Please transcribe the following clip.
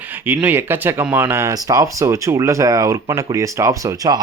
இன்னும் எக்கச்சக்கமான ஸ்டாஃப்ஸை வச்சு, உள்ளே ஒர்க் பண்ணக்கூடிய ஸ்டாஃப்ஸை வச்சு.